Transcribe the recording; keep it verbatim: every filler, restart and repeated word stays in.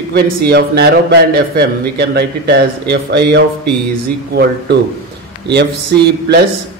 Frequency of narrowband F M, we can write it as F I of t is equal to F C plus.